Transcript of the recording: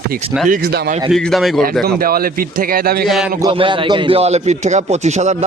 Fix না? Fix দাম, আমি ফিক্স দামে গরু একদম দেওয়ালে পিঠ থেকে দাম, একদম একদম দেওয়ালে পিঠ থেকে 25,000।